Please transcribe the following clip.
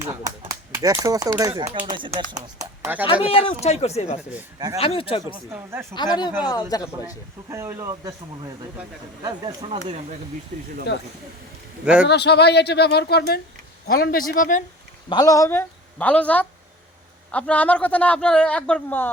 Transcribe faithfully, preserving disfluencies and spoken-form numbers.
দেড়শো বস্তা উঠাইছে। কাকা উঠাইছে দেড়শো বস্তা। কাকা আমি এর উৎসাহী করছি এই বছরে, আমি উৎসাহ করছি, আমার দেখাতে পারছি। শুকায় হইলো দেড়শো মন হয়ে যায়। দেড়শো না ধরে আমরা বিশ ত্রিশ হইলো। যাই হোক, আপনারা সবাই এটা ব্যবহার করবেন, ফলন বেশি পাবেন, ভালো হবে, ভালো জাত। আপনার আমার কথা না, আপনার একবার।